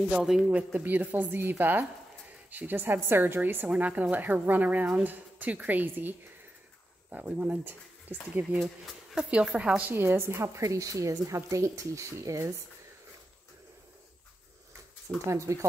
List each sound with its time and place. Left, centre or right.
0.1 s speech: centre
0.7 s speech: right
9.1 s speech: centre
9.8 s a woman's voice: right
15.2 s a woman's voice: right